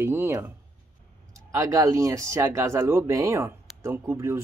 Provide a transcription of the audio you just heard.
Ó. A galinha se agasalhou bem, ó. Então cobriu os